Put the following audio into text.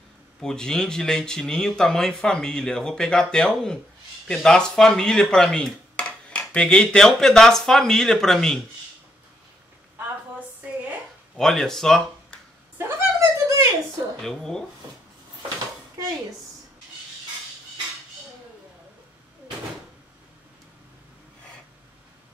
Pudim de leite ninho, tamanho família. Eu vou pegar até um pedaço família pra mim. Peguei até um pedaço família pra mim. A você. Olha só. Você não vai comer tudo isso? Eu vou. Que é isso?